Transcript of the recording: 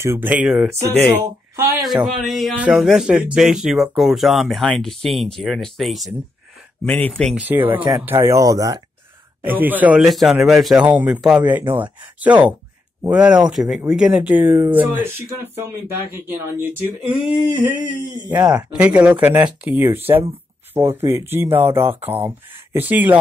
later today. So, hi, everybody. So this is basically what goes on behind the scenes here in the station. Many things here. I can't tell you all that. If you saw a list on the website home, you probably ain't know that. So, what else do you think we're going to do? So is she going to film me back again on YouTube? Yeah, take a look on STU743@gmail.com. You see